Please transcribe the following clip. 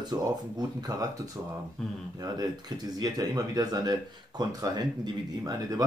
Dazu auf, einen guten Charakter zu haben. Ja, der kritisiert ja immer wieder seine Kontrahenten, die mit ihm eine Debatte